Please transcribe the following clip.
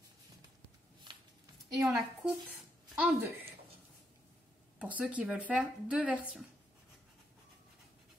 Et on la coupe en deux, pour ceux qui veulent faire deux versions.